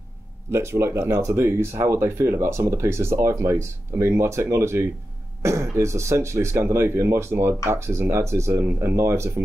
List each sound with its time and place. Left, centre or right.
0.5 s speech: right